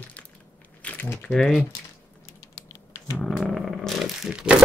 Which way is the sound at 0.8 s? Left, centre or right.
Centre.